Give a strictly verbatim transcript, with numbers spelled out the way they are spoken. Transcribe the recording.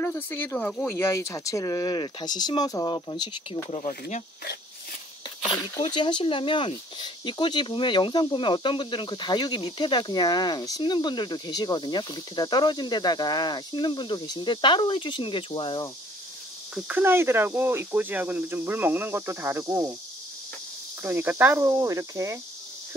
잘라서 쓰기도 하고 이 아이 자체를 다시 심어서 번식시키고 그러거든요. 그래서 이 꼬지 하시려면 이 꼬지 보면 영상 보면 어떤 분들은 그 다육이 밑에다 그냥 심는 분들도 계시거든요. 그 밑에다 떨어진 데다가 심는 분도 계신데 따로 해주시는 게 좋아요. 그 큰 아이들하고 이 꼬지하고는 좀 물 먹는 것도 다르고, 그러니까 따로 이렇게.